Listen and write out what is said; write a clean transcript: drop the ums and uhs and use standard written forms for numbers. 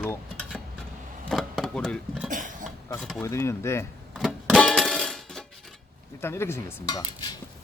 이거를 까서 보여드리는데 일단 이렇게 생겼습니다.